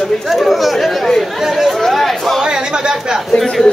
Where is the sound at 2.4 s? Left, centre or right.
Centre.